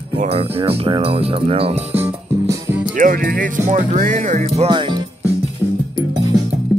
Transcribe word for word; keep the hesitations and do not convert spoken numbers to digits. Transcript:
Or, you know, playing along with something else. Yo, do you need some more green or are you fine?